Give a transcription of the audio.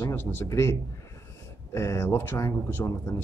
Singers, and there's a great love triangle goes on within the